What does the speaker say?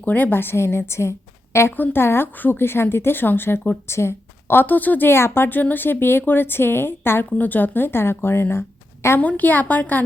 করে বাসায় এনেছে। এখন তারা সুখে শান্তিতে সংসার করছে। অথচ যে আপার জন্য সে বিয়ে করেছে তার কোনো যত্নই তারা করে না। এমনকি আপার।